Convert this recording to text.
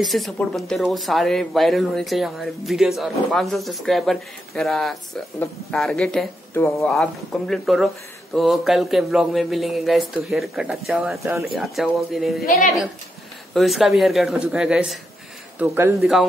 इससे सपोर्ट बनते रहो, सारे वायरल होने चाहिए हमारे वीडियोस। और 500 सब्सक्राइबर मेरा मतलब टारगेट है, तो आप कंप्लीट करो। तो कल के ब्लॉग में मिलेंगे गाइस। तो हेयर कट अच्छा हुआ कि नहीं, तो इसका भी हेयर कट हो चुका है गाइस, तो कल दिखाऊंगा।